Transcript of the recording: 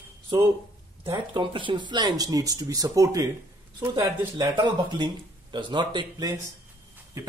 So that compression flange needs to be supported so that this lateral buckling does not take place.